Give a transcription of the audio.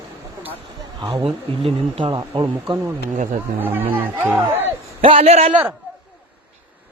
ಅವು ಇಲ್ಲಿ ನಿಂತಾಳ, ಅವಳ ಮುಖ ನೋಡಿ ಹೆಂಗದ ನಮ್ಮನ್ನ. ಏ, ಅಲ್ಲೇರ ಅಲ್ಲೇರ.